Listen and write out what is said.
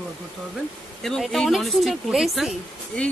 ব্যবহার করতে পারবেন। এবং এই ননস্টিক কোটিংটা, এই।